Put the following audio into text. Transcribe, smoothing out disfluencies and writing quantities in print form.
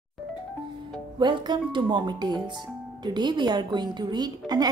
Welcome to Mommy Tales. Today we are going to read an